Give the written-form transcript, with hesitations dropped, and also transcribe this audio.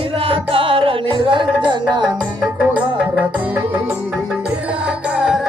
నిరాకార నిరంజన నీకు హారతి. నిరాకార.